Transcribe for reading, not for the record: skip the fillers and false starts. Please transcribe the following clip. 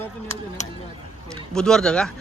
बुधवारचं का?